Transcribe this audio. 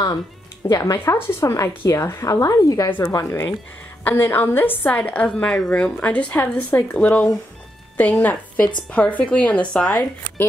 Yeah, my couch is from IKEA. A lot of you guys are wondering. And then on this side of my room, I just have this like little thing that fits perfectly on the side.